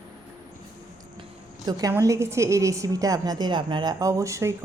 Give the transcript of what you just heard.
তো কেমন লেগেছে এই রেসিপিটা আপনাদের? আপনারা অবশ্যই।